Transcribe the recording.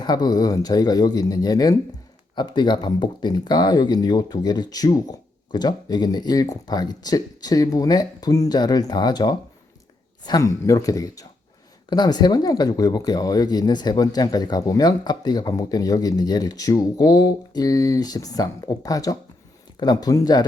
합은 저희가 여기 있는 얘는 앞뒤가 반복되니까 여기 있는 요 두 개를 지우고, 그죠? 여기 있는 1 곱하기 7, 7분의 분자를 더하죠. 3 이렇게 되겠죠. 그 다음에 세 번째 항까지 구해볼게요. 여기 있는 세 번째 항까지 가보면 앞뒤가 반복되는 여기 있는 얘를 지우고 1, 13 곱하죠. 그 다음 분자를